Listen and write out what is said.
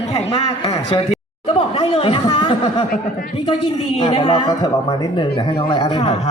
แข็งมาก อ่ะเชิญที่ ก็บอกได้เลยนะคะ พี่ก็ยินดี อ่ะเดี๋ยวเรา นะคะ ก็เถิบออกมานิดนึงเดี๋ยวให้น้องไลอ้อนได้ถ่ายภาพ